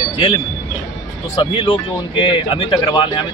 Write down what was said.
Jail में, तो सभी लोग जो उनके अमित अग्रवाल हैं, अमित।